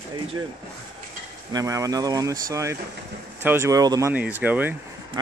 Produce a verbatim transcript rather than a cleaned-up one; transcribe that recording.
Agent. And then we have another one this side. Tells you where all the money is going.